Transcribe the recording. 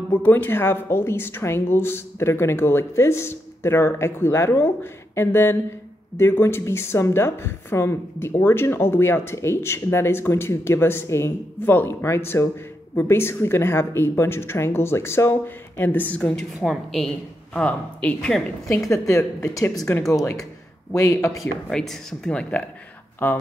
We're going to have all these triangles that are going to go like this, that are equilateral, and then they're going to be summed up from the origin all the way out to H, and that is going to give us a volume, right? So we're basically going to have a bunch of triangles like so, and this is going to form a pyramid. Think that the tip is going to go like way up here, right? Something like that.